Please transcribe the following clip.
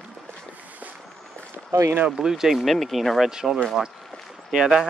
Oh, you know, blue jay mimicking a red-shouldered hawk. Yeah, that